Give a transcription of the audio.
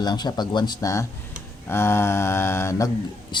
Lang siya pag once na nag